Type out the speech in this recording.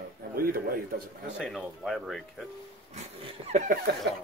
Well, either way, it doesn't matter. This ain't no library, kid.